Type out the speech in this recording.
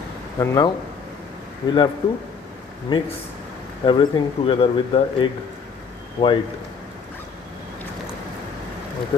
And now we'll have to mix everything together with the egg white.